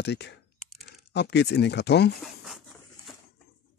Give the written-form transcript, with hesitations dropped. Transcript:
Ab geht's in den Karton.